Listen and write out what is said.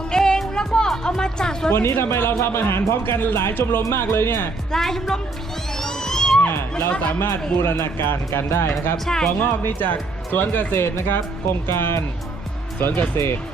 เองแล้วก็เอามาจากสวน วันนี้ทำไมเราทำอาหารพร้อมกันหลายชมรมมากเลยเนี่ย ลายชมรม เราสามารถบูรณาการกันได้นะครับ ใช่ ถั่วงอกนี่จากสวนเกษตรนะครับ โครงการสวนเกษตร